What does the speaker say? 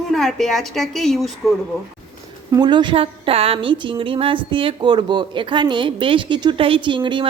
আর পেঁয়াজটাকে ইউজ করব। মূলো শাকটা আমি চিংড়ি মাছ দিয়ে করব। এখানে বেশ কিছুটাই চিংড়ি।